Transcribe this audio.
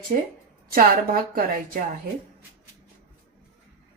4 भाग करायचे आहेत.